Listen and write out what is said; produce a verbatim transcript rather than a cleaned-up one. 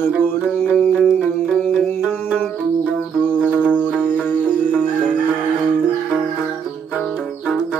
ଗଲୁ। କୁଡ଼ରେ।